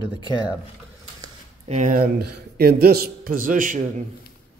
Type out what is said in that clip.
The cab. And in this position,